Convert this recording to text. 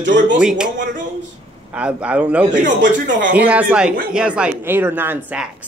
Joey Bosa won one of those? I don't know. But you know how he has like 8 or 9 sacks.